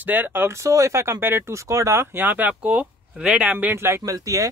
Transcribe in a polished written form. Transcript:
There also if I compare it to Skoda, यहाँ पे आपको red ambient light मिलती है।